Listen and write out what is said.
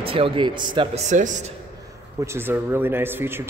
Tailgate step assist, which is a really nice feature.